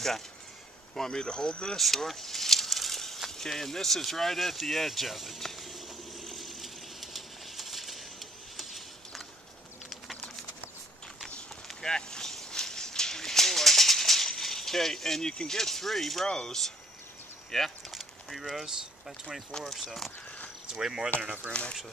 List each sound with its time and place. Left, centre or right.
0.9 s speech: centre
1.8 s a sound: centre
11.6 s a sound: centre
15.3 s speech: centre
17.9 s a sound: centre
19.5 s speech: centre
20.7 s speech: centre
21.2 s speech: right
21.5 s speech: left